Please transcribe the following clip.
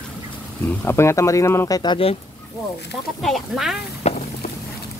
Apa nga tama rin naman kahit ajay? Wow, dapat kaya na.